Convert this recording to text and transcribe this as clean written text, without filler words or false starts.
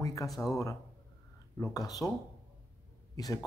Muy cazadora. Lo cazó y se.